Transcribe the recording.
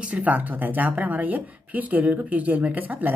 Fixed part होता है, जहाँ पर हमारा ये फ्यूज कैरियर को फ्यूज एलिमेंट के साथ लगा।